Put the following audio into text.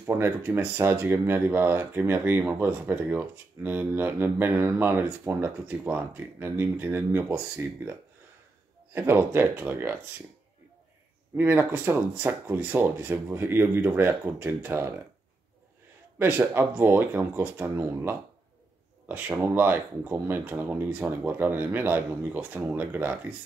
Rispondere a tutti i messaggi che mi arrivano. Poi sapete che io nel bene e nel male rispondo a tutti quanti, nel limite del mio possibile. E ve l'ho detto, ragazzi, mi viene a costare un sacco di soldi se io vi dovrei accontentare. Invece a voi, che non costa nulla, lasciare un like, un commento, una condivisione, guardare le mie live non vi costa nulla, è gratis.